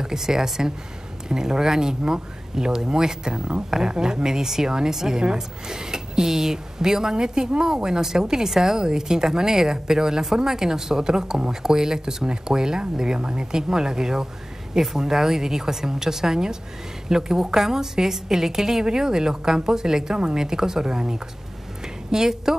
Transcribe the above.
Que se hacen en el organismo lo demuestran, ¿no? Para las mediciones y demás. Y biomagnetismo, bueno, se ha utilizado de distintas maneras, pero en la forma que nosotros como escuela, esto es una escuela de biomagnetismo, la que yo he fundado y dirijo hace muchos años, lo que buscamos es el equilibrio de los campos electromagnéticos orgánicos. Y esto